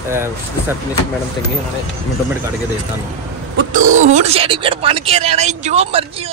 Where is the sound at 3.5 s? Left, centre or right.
Right.